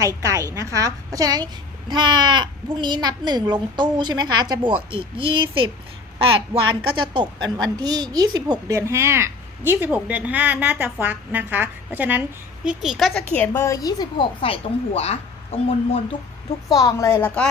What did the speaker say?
ข่ไก่นะคะ เพราะฉะนั้นถ้าพรุ่งนี้นับ1ลงตู้ใช่ไหมคะ จะบวกอีก 28 วันก็จะตกเป็นวันที่ 26 เดือน 5 26 เดือน 5 น่าจะฟักนะคะ เพราะฉะนั้นพี่กิก็จะเขียนเบอร์ 26 ใส่ตรงหัว ตรงมนมนทุกฟองเลยแล้วก็